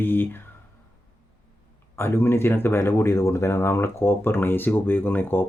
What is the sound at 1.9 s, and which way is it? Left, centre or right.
Speech, left.